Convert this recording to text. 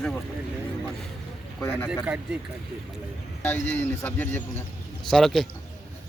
కొంచెం నీ సబ్జెక్ట్ చెప్పు. Sir, okay.